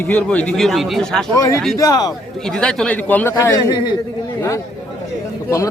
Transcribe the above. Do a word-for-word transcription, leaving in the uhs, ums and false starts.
কি করবো ইদি কি করবো ইদি? ও হিটি দাও। ইদি যাইতো না, ইদি কম না থাকে, কম।